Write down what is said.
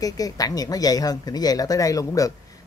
tản nhiệt nó dày hơn thì nó dày là tới đây luôn cũng được.